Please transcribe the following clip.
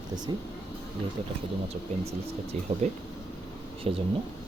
করতেছি, যেহেতু এটা শুধুমাত্র পেন্সিল স্কেচই হবে সেজন্য।